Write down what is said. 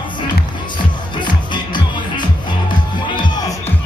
Get going. One love.